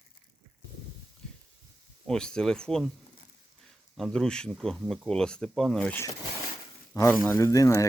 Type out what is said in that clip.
Ось телефон. Андрущенко Микола Степанович. Гарна людина.